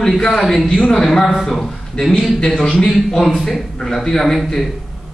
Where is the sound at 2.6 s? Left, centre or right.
Left.